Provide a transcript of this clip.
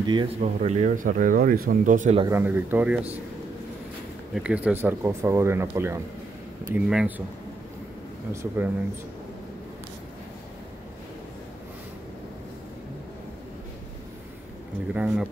10 bajorrelieves alrededor y son 12 las grandes victorias. Y aquí está el sarcófago de Napoleón. Inmenso. Es súper inmenso. El gran Napoleón.